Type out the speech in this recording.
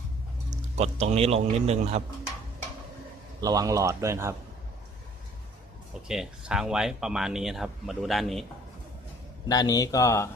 กดตรงนี้ลงนิดนึงนะครับ ระวังหลอดด้วยนะครับ โอเคค้างไว้ประมาณนี้นะครับ มาดูด้านนี้ ด้านนี้ก็